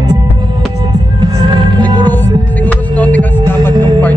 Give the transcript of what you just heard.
Siguro Snauticals dapat yung part.